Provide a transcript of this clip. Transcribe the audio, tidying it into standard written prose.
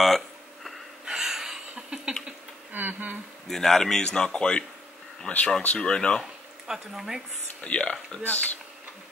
The anatomy is not quite my strong suit right now. Autonomics? Yeah, that's...